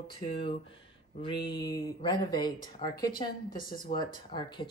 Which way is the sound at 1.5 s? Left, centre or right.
Centre.